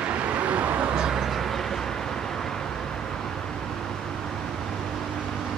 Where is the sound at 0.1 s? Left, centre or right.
Right.